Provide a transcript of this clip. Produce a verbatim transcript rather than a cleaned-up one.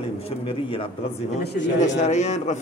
المشمريه اللي عم تغذي هون إلى شريان.